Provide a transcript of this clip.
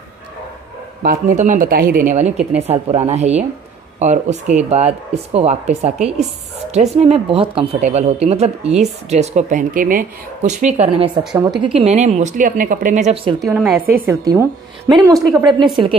बाद में तो मैं बता ही देने वाली हूँ कितने साल पुराना है ये। और उसके बाद इसको वापस आके इस ड्रेस में मैं बहुत कंफर्टेबल होती हूँ, मतलब इस ड्रेस को पहन के मैं कुछ भी करने में सक्षम होती हूँ, क्योंकि मैंने मोस्टली अपने कपड़े में जब सिलती हूँ ना, मैं ऐसे ही सिलती हूँ। मैंने मोस्टली कपड़े अपने सिल के।